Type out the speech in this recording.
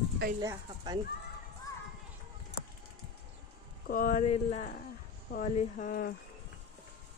अहिले आँखा पानी करेला फले।